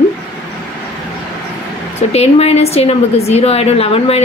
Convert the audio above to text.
So 10 minus 10 நம்மளுக்கு 0 ஆகிடும். 11 minus